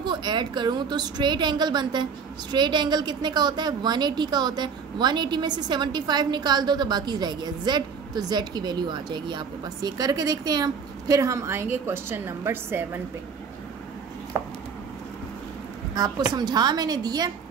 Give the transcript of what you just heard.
को ऐड करूं तो स्ट्रेट एंगल बनता है। स्ट्रेट एंगल कितने का होता है? 180 का होता है। 180 में से 75 निकाल दो तो बाकी रह गया z, तो z की वैल्यू आ जाएगी आपके पास। ये करके देखते हैं हम, फिर हम आएंगे क्वेश्चन नंबर 7 पे। आपको समझा मैंने दिया।